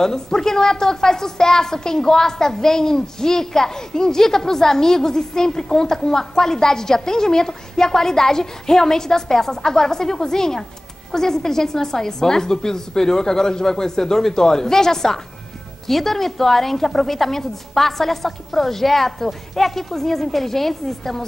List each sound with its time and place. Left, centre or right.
0.0 s a woman's voice: centre
15.9 s a woman's voice: centre